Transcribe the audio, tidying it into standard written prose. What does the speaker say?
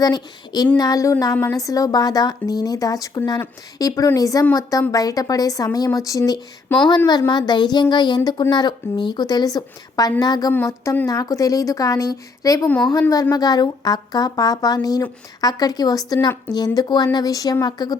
ఇన్నాళ్ళు నా మనసులో బాధ నేనే దాచుకున్నాను. ఇప్పుడు నిజం మొత్తం బయటపడే సమయం వచ్చింది. మోహన్ వర్మ ధైర్యంగా ఎందుకున్నారో మీకు తెలుసు. పన్నాగం మొత్తం నాకు తెలియదు, కానీ రేపు మోహన్ వర్మ గారు, అక్క, పాప, నేను అక్కడికి వస్తున్నాం. ఎందుకు అన్న విషయం అక్కకు.